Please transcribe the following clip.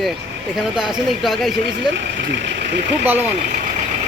এখানে তো আসেন, একটু আগে এসে গেছিলেন। জি। উনি খুব ভালো মানুষ।